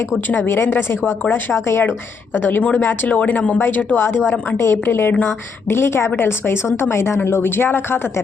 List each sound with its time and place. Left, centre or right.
0.4 s a woman's voice: left
2.3 s a woman's voice: left
4.5 s a woman's voice: left